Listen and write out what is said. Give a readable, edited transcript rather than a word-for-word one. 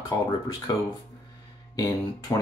Called Ripper's Cove in